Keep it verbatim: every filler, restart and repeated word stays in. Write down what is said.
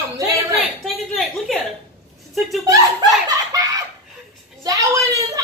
Take a drink. Take a drink. Look at her. She took two big drinks. That one is.